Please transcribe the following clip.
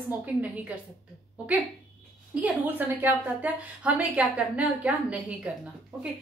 Smoking नहीं कर सकते। ओके, ये रूल्स हमें क्या बताते हैं, हमें क्या करना है और क्या नहीं करना। ओके।